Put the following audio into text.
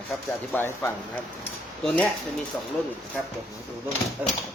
ครับจะอธิบายให้ฟังนะครับ ตัวเนี้ยจะมี 2 รุ่นนะครับเดี๋ยวผมให้ดูรุ่น